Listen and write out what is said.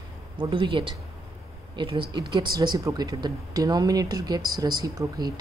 What do we get? It gets reciprocated. The denominator gets reciprocated.